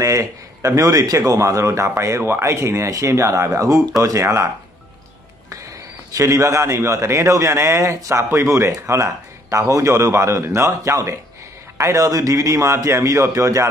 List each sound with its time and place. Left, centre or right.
0.0 s a man's voice: right
6.1 s a man's voice: right